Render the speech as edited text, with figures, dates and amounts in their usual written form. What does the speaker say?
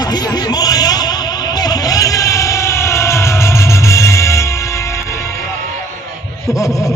Maya.